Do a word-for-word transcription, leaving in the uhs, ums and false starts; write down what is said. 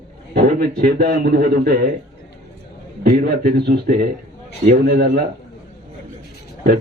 Phone మీద చేద్దామని ముందుకు పోతుంటే బీరువా తెరిచి చూస్తే ఏమున్నాయి దానిలో?